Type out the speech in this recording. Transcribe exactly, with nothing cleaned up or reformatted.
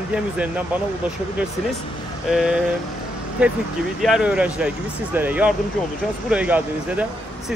D M üzerinden bana ulaşabilirsiniz. Ee, Tevfik gibi, diğer öğrenciler gibi sizlere yardımcı olacağız. Buraya geldiğinizde de siz